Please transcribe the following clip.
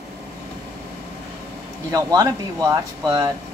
You don't want to be watched, but